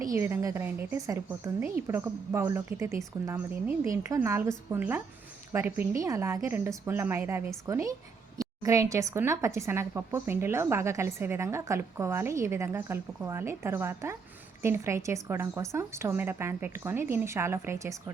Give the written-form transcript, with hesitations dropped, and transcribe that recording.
ఈ విధంగా గ్రైండ్ అయితే సరిపోతుంది. ఇప్పుడు ఒక బౌల్లోకి అయితే తీసుకుందాము దీన్ని. దీంట్లో 4 స్పూన్ల వరిపిండి అలాగే 2 స్పూన్ల మైదా వేసుకొని గ్రైండ్ చేసుకున్న పచ్చిశనగపప్పు పిండిలో బాగా కలిసే విధంగా కలుపుకోవాలి. ఈ విధంగా కలుపుకోవాలి. తరువాత దీన్ని ఫ్రై చేసుకోవడం కోసం స్టవ్ మీద ప్యాన్ పెట్టుకొని దీన్ని షాలో ఫ్రై చేసుకోవడం.